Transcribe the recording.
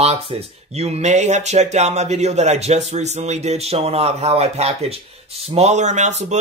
Boxes. You may have checked out my video that I just recently did showing off how I package smaller amounts of books.